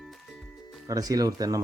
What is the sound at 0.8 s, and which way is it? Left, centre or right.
Speech, right.